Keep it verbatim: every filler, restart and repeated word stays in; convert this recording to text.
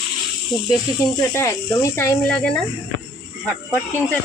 খুব বেশি কিন্তু এটা একদমই টাইম লাগে না, ঝটপট কিন্তু।